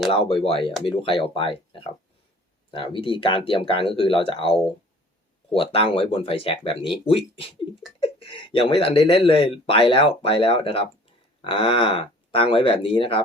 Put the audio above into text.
เหล้าบ่อยๆไม่รู้ใครเอาไปนะครับ วิธีการเตรียมการก็คือเราจะเอา ขวดตั้งไว้บนไฟแช็กแบบนี้ อุ๊ย ยังไม่ทันได้เล่นเลยไปแล้วไปแล้วนะครับ ตั้งไว้แบบนี้นะครับ